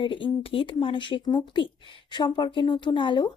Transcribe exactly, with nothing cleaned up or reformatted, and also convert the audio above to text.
ইঙ্গিত, মানসিক মুক্তি, সম্পর্কে নতুন আলো।